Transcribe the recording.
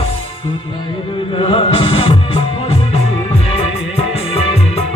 কোথায় রইলা?